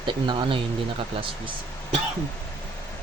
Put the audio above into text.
Ng ano, hindi naka-class fees.